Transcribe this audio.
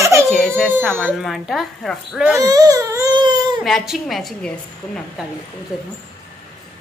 అయితే చేసేస్తామన్నమాట. Matching matching వేసుకున్నాం తల్లి కూతురు.